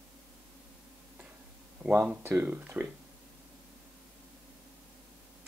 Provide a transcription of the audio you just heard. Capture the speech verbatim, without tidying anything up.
One, two, three.